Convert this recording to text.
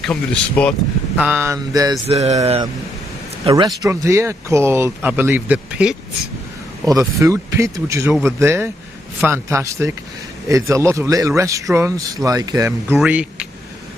Come to the spot, and there's a restaurant here called, I believe, The Pit or the Food Pit, which is over there. Fantastic. It's a lot of little restaurants like Greek.